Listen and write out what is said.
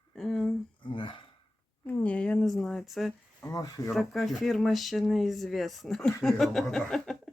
Не. Ні, я не знаю. Це Ну, фірма. Така фірма ще неізвісна. Фірма, да.